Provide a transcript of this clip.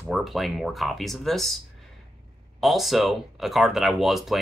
Were playing more copies of this. Also, a card that I was playing